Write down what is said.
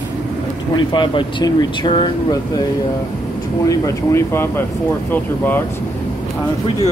A 25 by 10 return with a 20 by 25 by 4 filter box. If we do